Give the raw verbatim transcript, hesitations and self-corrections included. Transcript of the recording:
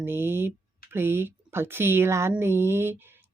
นี้พริกผักชีร้านนี้